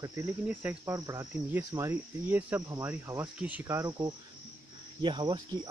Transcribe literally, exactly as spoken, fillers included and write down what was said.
करती है, लेकिन ये सेक्स पावर बढ़ाती नहीं। ये हमारी ये सब हमारी हवस की शिकारों को या हवस की।